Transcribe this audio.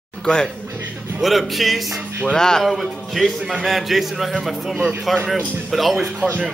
Go ahead. What up, Keys? What up? We are with Jason, my man Jason right here, my former partner, but always partner.